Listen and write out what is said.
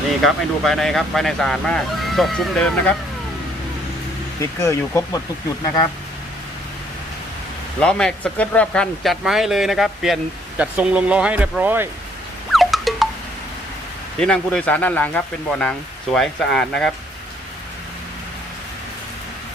นี่ครับให้ดูภายในครับภายในสะอาดมากซอกซุ้มเดิมนะครับ สติ๊กเกอร์อยู่ครบหมดทุกจุดนะครับ ล้อแม็กสเกิร์ตรอบคันจัดมาให้เลยนะครับ เปลี่ยนจัดทรงลงล้อให้เรียบร้อย ที่นั่งผู้โดยสารด้านหลังครับ เป็นเบาะหนังสวยสะอาดนะครับ